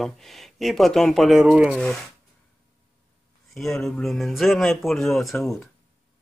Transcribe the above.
И потом полируем. Вот. Я люблю мензерной пользоваться. Вот.